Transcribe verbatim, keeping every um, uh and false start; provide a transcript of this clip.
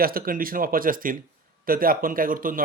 जास्त कंडिशन वापरायचे असतील तर ते आपण काय करतो?